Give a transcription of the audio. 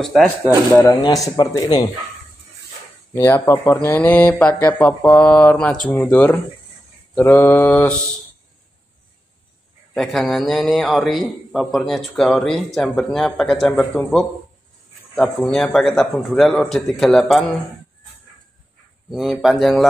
Tes dan barangnya seperti ini. Ini ya, popornya ini pakai popor maju mundur. Terus pegangannya ini ori, popornya juga ori, chambernya pakai chamber tumpuk, tabungnya pakai tabung dural OD38. Ini panjang.